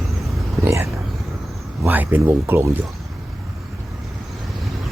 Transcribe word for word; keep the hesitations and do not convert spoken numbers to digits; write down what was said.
เนี่ย ว่ายเป็นวงกลมอยู่